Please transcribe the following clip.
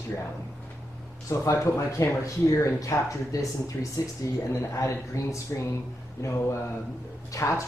Reality. So if I put my camera here and captured this in 360 and then added green screen, cats.